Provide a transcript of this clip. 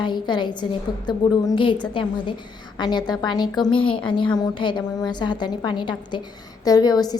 काही करायचं नाही, फक्त बुडवून घ्यायचं त्यामध्ये. आणि आता पाणी कमी आहे आणि हा मोठा आहे, त्यामुळे मी असं हाताने पाणी टाकते. तर व्यवस्थित.